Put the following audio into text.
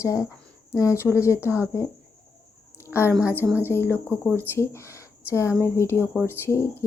চলে যেতে হবে। আর মাঝে মাঝেই লক্ষ্য করছি যে আমি ভিডিও করছি।